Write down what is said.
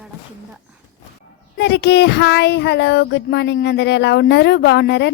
కింద. అందరికీ hi, hello, good morning. అందరు ఎలా ఉన్నారు? బాగున్నారా?